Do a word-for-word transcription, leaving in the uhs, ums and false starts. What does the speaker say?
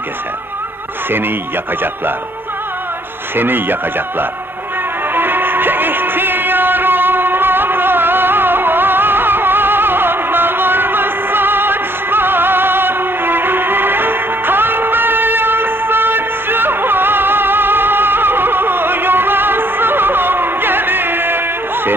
Keser. Seni yakacaklar. Seni yakacaklar. İhtiyar olmadan ağarmış saçlar, kar beyaz saçımı yolasım gelir. Seni